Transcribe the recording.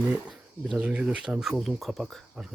Biraz önce göstermiş olduğum kapak.